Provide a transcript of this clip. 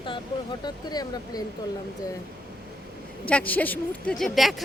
তারপর হঠাৎ করে আমরা প্ল্যান করলাম যে যাক, শেষ মুহূর্তে যে দেখা।